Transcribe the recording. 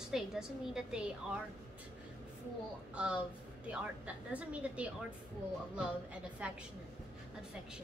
Mistake doesn't mean that they aren't full of love and affection.